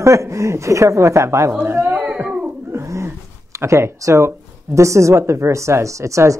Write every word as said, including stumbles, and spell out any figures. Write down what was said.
Be careful with that Bible, man. Okay, so this is what the verse says. It says,